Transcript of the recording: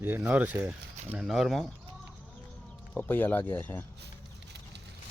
જે નર છે અને નરમાં પપૈયા લાગ્યા છે.